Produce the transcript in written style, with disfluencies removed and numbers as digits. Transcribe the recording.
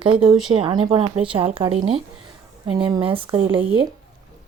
શેકાઈ ગયું છે. આને પણ આપણે છાલ કાઢીને એને મેશ કરી લઈએ.